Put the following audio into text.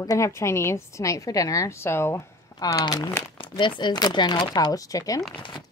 We're going to have Chinese tonight for dinner. So this is the General Tso's chicken.